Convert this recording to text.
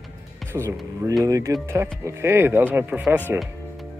This was a really good textbook. Hey, that was my professor.